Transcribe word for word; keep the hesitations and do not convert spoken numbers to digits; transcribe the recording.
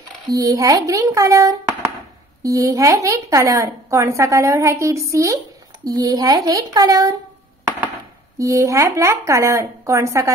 ये है green colour. ये है रेड कलर। कौन सा कलर है किड्स ये? ये है रेड कलर। ये है ब्लैक कलर। कौन सा?